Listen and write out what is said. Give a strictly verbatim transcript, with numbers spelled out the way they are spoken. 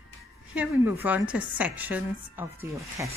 Here we move on to sections of the orchestra.